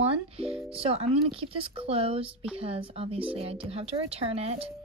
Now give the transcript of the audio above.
So I'm gonna keep this closed because obviously I do have to return it.